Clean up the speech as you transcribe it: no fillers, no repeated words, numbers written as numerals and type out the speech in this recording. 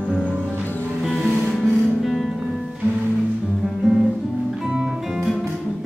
(no speech)